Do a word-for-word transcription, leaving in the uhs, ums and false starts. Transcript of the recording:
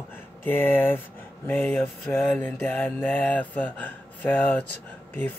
give me a feeling that I never felt before.